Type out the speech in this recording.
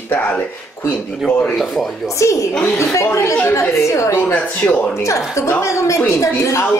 Digitale, quindi può portafoglio. Sì, quindi può ricevere donazioni, certo, no? Come quindi.